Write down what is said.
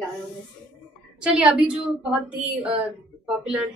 गानों में से। चलिए, अभी जो बहुत ही पॉपुलर।